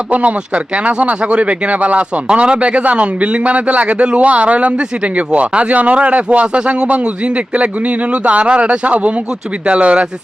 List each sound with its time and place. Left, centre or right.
0.1 s speech: right
2.2 s speech: right